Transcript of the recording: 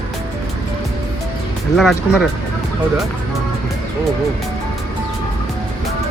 ಎಲ್ಲ ರಾಜ್ಕುಮಾರ್. ಹೌದಾ? ಓ ಹೋ.